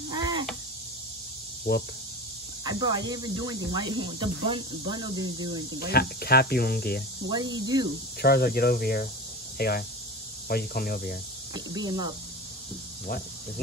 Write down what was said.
Ah. Whoop. Bro, I didn't even do anything. Why the bundle didn't do anything? Cappy monkey. What did you do? Charizard, get over here. Hey guy, why'd you call me over here? Beat him up. What?